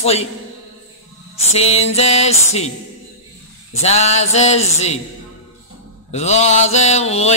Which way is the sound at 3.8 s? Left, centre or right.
Centre.